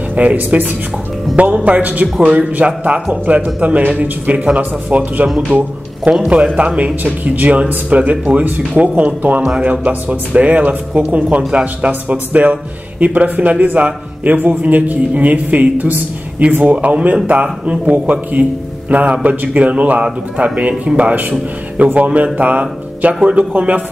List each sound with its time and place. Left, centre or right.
0.1 s a man's voice: right